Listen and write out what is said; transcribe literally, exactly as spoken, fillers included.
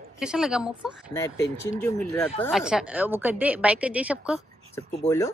कैसा लगा मोफू? ना टेंशन जो मिल रहा था। अच्छा, वो कर दे, बाय कर दे सबको। सबको बोलो।